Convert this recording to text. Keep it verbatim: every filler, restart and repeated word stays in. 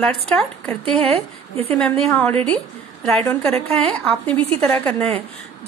Let's start करते हैं। जैसे मैम ने यहाँ already write down कर रखा है, आपने भी इसी तरह करना है।